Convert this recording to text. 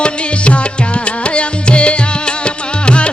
নিশা কায়ান যে আমার।